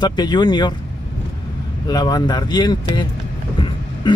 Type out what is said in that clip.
Tapia Junior, La Banda Ardiente.